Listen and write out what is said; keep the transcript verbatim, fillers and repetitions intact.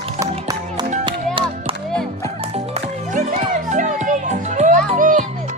Чекаю ще одну маршрутку.